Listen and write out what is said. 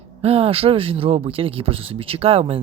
А що ж він робить? Я такий просто собі чекаю, у мене.